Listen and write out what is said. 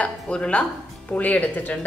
ഉരുള പുളി എടുത്തിട്ടുണ്ട്.